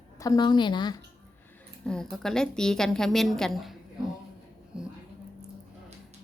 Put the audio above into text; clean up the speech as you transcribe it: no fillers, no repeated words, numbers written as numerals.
ทำนองนี้นะ เขาก็เลยตีกัน คอมเมนต์กัน